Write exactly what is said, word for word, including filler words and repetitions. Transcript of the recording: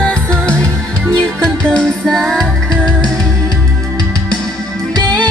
Rồi như con tàu ra khơi.